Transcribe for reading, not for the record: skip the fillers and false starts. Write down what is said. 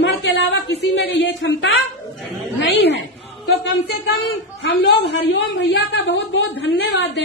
के अलावा किसी में ये क्षमता नहीं है। तो कम से कम हम लोग हरिओम भैया का बहुत बहुत धन्यवाद।